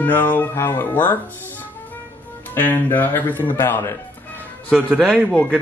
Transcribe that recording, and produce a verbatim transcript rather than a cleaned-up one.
Know how it works and uh, everything about it. So today we'll get